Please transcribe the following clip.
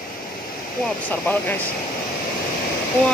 Wah, besar banget guys. Wah.